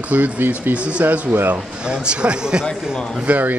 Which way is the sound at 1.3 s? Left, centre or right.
Right.